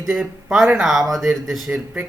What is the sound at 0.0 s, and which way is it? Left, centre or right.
Speech, centre.